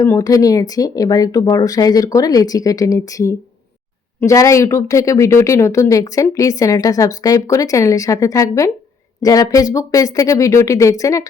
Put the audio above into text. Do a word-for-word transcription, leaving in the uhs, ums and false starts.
মথে নিয়েছি। এবার একটু বড় সাইজের করে লেচি কেটে নিচ্ছি। যারা ইউটিউব থেকে ভিডিওটি নতুন দেখছেন, প্লিজ চ্যানেলটা সাবস্ক্রাইব করে চ্যানেলের সাথে থাকবেন। যারা ফেসবুক পেজ থেকে ভিডিওটি দেখছেন, একটা